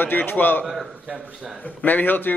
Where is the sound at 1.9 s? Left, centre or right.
Left.